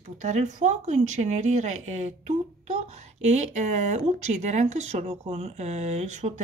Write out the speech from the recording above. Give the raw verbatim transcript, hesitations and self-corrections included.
Sputare il fuoco, incenerire eh, tutto e eh, uccidere anche solo con eh, il suo.